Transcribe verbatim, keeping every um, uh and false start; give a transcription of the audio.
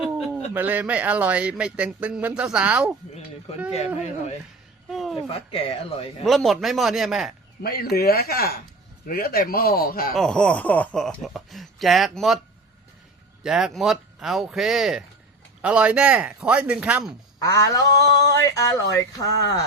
ไม่เลยไม่อร่อย ไม่เต่งตึงเหมือนสาว เออคนแก่ไม่อร่อย แต่ฟักแก่อร่อยค่ะ ๆแล้วหมดไหมหม้อเนี่ยแม่ ไม่เหลือค่ะ เหลือแต่หม้อค่ะ โอ้โหแจกหมด แจกหมดเอาโอเค อร่อยแน่ ขออีกหนึ่งคำ อร่อย อร่อยค่ะ